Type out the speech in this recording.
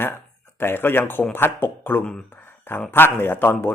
แต่ก็ยังคงพัดปกคลุมทางภาคเหนือตอนบน